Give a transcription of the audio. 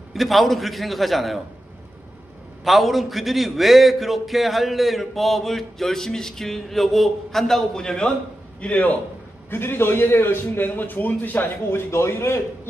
근데 바울은 그렇게 생각하지 않아요. 바울은 그들이 왜 그렇게 할례 율법을 열심히 지키려고 한다고 보냐면 이래요. 그들이 너희에 대해 열심히 내는 건 좋은 뜻이 아니고 오직 너희를